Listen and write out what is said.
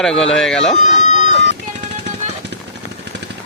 গোল হয়ে গেল।